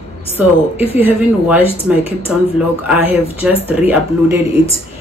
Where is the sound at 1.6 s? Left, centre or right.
Left.